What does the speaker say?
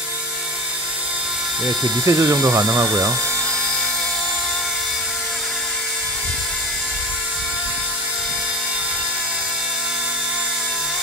이렇게 미세 조정도 가능하고요.